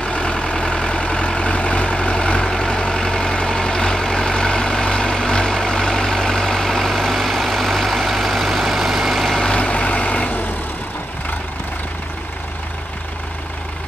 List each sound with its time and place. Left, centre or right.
0.0 s vehicle: left; by 9.4 s centre
9.4 s vehicle: left